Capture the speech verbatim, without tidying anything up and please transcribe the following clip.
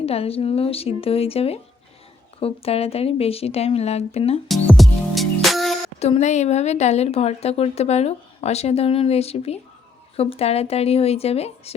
ডালগুলো সিদ্ধ হয়ে যাবে খুব তাড়াতাড়ি, বেশি টাইম লাগবে না। তোমরা এভাবে ডালের ভর্তা করতে পারো, অসাধারণ রেসিপি, খুব তাড়াতাড়ি হয়ে যাবে।